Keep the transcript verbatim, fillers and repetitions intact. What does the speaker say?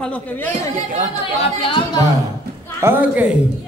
A los que vienen. Vaya. Ok.